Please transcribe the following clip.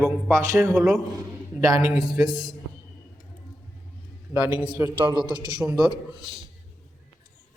এবং পাশে হলো dining space. Dining স্পেসটাও যথেষ্ট সুন্দর।